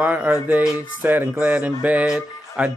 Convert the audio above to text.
Why are they sad and glad and bad? I